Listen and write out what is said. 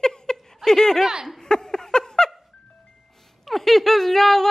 Okay, we're done. He does not